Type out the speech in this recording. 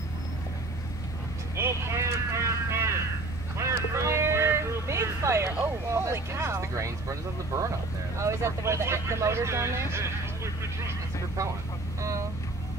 Oh, fire, fire, fire. Fire, fire, big fire. Oh, holy cow. The grains burn. There's the burn out there. Oh, is that where the motor's down there? That's the propellant. Oh.